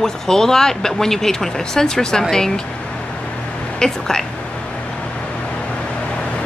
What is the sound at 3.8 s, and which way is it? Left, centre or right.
Speech, centre.